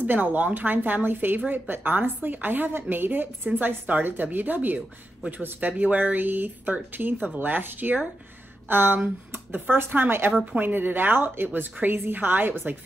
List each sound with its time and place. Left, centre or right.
0.0 s speech: right